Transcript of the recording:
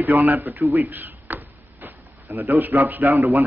You on that for 2 weeks, and the dose drops down to one.